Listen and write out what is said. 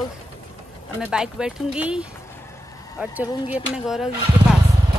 अब मैं बाइक बैठूंगी और चलूँगी अपने गौरव जी के पास।